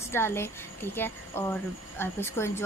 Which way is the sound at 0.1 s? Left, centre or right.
Centre.